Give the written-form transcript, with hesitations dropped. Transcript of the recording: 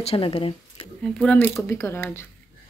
अच्छा लग रहा है। मैं पूरा मेकअप भी करा आज।